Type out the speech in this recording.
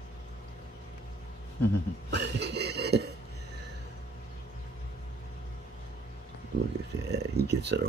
Look at that. He gets it.